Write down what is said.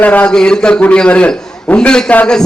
இருக்கக்கூடியவர்கள் உங்களுக்காக.